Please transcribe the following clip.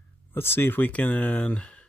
Let's see if we can